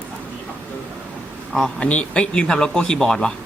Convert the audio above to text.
อ๋อ อันนี้ เอ้ย ลืมทำโลโก้คีย์บอร์ดว่ะ